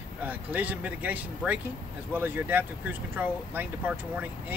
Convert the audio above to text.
Collision mitigation braking, as well as your adaptive cruise control, lane departure warning,